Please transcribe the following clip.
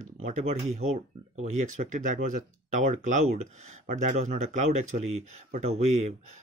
Whatever he hoped, he expected, that was a towered cloud, but that was not a cloud actually, but a wave.